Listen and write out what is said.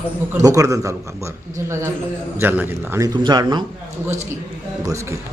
भोकरदन तालुका, बरं. जिल्हा जालना. जालना जिल्हा. आणि तुमचं आडनाव? गोचकी. गोचकी.